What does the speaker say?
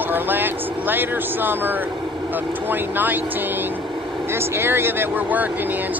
Or later summer of 2019. This area that we're working in